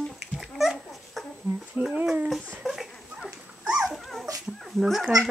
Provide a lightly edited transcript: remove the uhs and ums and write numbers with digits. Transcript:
Yes, he is. Those guys.